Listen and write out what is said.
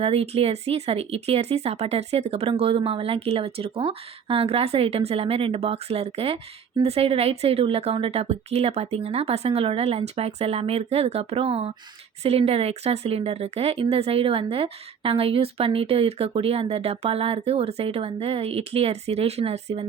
அதாவது இட்லி அரிசி, சாப்பாட்டு அரிசி, அதுக்கப்புறம் கோதுமை மாவெல்லாம் கீழே வச்சுருக்கோம். கிராசரி ஐட்டம்ஸ் எல்லாமே 2 பாக்ஸில் இருக்குது. இந்த side right side உள்ள கவுண்டர் டாப்புக்கு கீழே பார்த்தீங்கன்னா பசங்களோட லஞ்ச் பேக்ஸ் எல்லாமே இருக்குது. அதுக்கப்புறம் cylinder, extra cylinder இருக்குது. இந்த சைடு வந்து நாங்கள் யூஸ் பண்ணிகிட்டு இருக்கக்கூடிய அந்த டப்பாலாம் இருக்குது. ஒரு சைடு வந்து இட்லி அரிசி, ரேஷன் அரிசி வந்து.